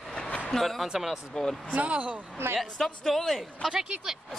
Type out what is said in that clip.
No. But on someone else's board. So. No. Yeah, stop stalling! I'll try kickflip.